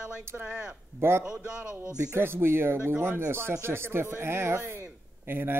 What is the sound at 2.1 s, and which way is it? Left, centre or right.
Speech, right.